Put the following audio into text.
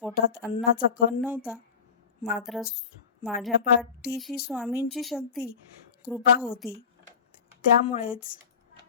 पोटात अन्नाचा कण नव्हता. मात्र माझ्या पाठीशी स्वामींची शक्ती, कृपा होती. त्यामुळेच.